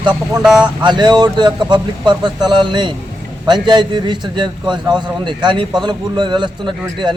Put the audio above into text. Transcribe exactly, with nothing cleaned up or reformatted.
తప్పకుండా ఆ లేఅవుట్ యొక్క పబ్లిక్ పర్పస్ స్థలాల్ని పంచాయతీ రిజిస్టర్ చేసుకోవాల్సిన అవసరం ఉంది. కానీ పొదలకూరులో వెలుస్తున్నటువంటి.